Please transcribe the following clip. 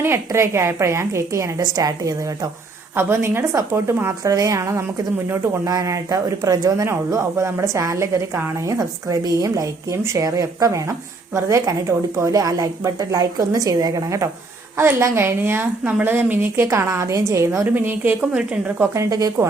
8:30 ആയപ്പോഴാണ് ഞാൻ കേക്ക് ചെയ്യാനായിട്ട് സ്റ്റാർട്ട് ചെയ്തത് കേട്ടോ. അപ്പോൾ നിങ്ങളുടെ സപ്പോർട്ട് മാത്രമേ ആണ് നമുക്കിത് മുന്നോട്ട് കൊണ്ടുപോകാനായിട്ട് ഒരു പ്രചോദനമുള്ളൂ. അപ്പോൾ നമ്മുടെ ചാനൽ കയറി കാണുകയും സബ്സ്ക്രൈബ് ചെയ്യുകയും ലൈക്ക് ചെയ്യുകയും ഷെയർ ചെയ്യുകയും ഒക്കെ വേണം. വെറുതെ കണ്ടിട്ട് ഓടിപ്പോലെ ആ like button like ഒന്ന് ചെയ്തേക്കണം കേട്ടോ. അതെല്ലാം കഴിഞ്ഞ് നമ്മൾ മിനി കേക്കാണ് ആദ്യം ചെയ്യുന്നത്. ഒരു മിനി കേക്കും ഒരു ടെൻഡർ കോക്കനട്ട് കേക്കും.